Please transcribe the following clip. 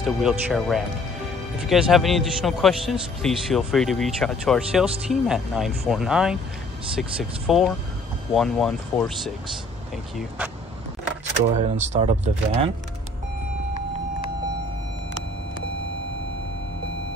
The wheelchair ramp. If you guys have any additional questions, please feel free to reach out to our sales team at 949-664-1146. Thank you. Let's go ahead and start up the van.